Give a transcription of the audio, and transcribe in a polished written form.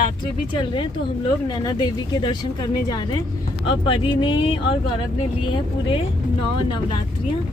रात्रि भी चल रहे हैं तो हम लोग नैना देवी के दर्शन करने जा रहे हैं और परी ने और गौरव ने लिए हैं पूरे 9 नवरात्रियाँ।